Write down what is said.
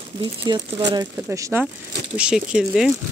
bir fiyatı var arkadaşlar. Bu şekilde.